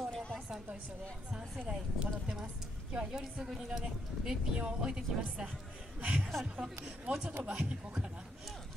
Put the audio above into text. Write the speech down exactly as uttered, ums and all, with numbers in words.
俺私さんと一緒でさん世代踊ってます。今日はよりすぐりのね、べっぴんを置いてきました。あのもうちょっと前行こうかな。